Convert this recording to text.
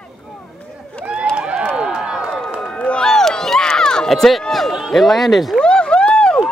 That's it. It landed.